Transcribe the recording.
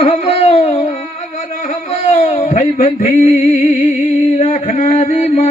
ભાઈબંધી રાખનારી.